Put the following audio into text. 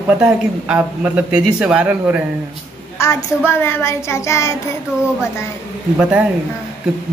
पता है कि आप मतलब तेजी से वायरल हो रहे हैं? आज सुबह में हमारे चाचा आए थे तो वो बताए। बताए? हाँ। कि।